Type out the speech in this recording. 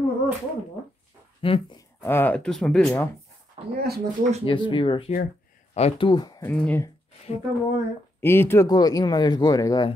A, tu smo bili, jel? Jesmo, tu smo bili. Yes, We were here. A tu nije. To tamo one. I tu je gore, ima još gore, gledaj.